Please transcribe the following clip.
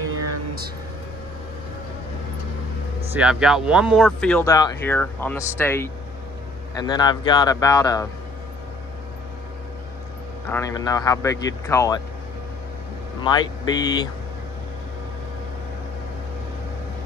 And see, I've got one more field out here on the state, and then I've got about a, I don't even know how big you'd call it. Might be